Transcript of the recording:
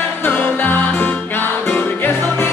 လို့လားငါကိုတကယ်ဆို။